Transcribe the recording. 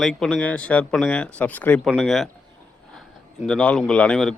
Like பண்ணுங்கள், share பண்ணுங்கள், subscribe பண்ணுங்கள். இந்த நாள் உங்கள் அனைவருக்கும்.